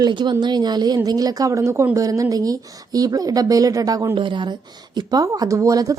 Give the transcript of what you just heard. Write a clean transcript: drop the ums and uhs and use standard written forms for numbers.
ലേക്ക് വന്നു കഴിഞ്ഞാൽ എന്തെങ്കിലുമൊക്കെ അവിടെ നിന്ന് കൊണ്ടുവരുന്നുണ്ടെങ്കിൽ ഈ ഡബ്ബയിലിട്ടിട്ടാണ് കൊണ്ടുവരാറ്. ഇപ്പോൾ അതുപോലത്തെ.